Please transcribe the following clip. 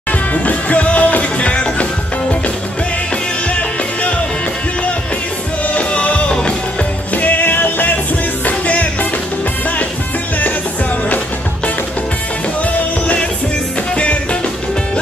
We go again. Baby, let me know you love me so. Yeah, let's twist again, like we did last summer. Oh, let's twist again.